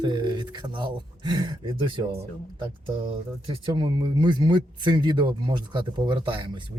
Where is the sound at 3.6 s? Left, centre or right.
Centre.